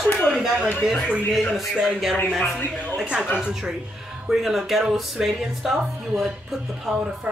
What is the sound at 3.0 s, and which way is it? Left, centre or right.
Speech, right.